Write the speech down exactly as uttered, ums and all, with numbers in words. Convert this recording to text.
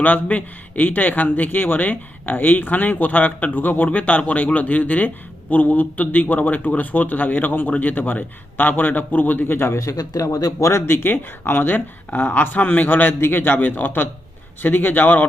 আসবে। এইটা এখান থেকে এবারে এইখানে কোথাও একটা ঢুকে পড়বে, তারপরে এগুলো ধীরে ধীরে পূর্ব উত্তর দিক বরাবর একটু করে সরতে থাকবে, এরকম করে যেতে পারে। তারপরে এটা পূর্ব দিকে যাবে। সেক্ষেত্রে আমাদের পরের দিকে আমাদের আসাম মেঘালয়ের দিকে যাবে, অর্থাৎ সেদিকে যাওয়ার।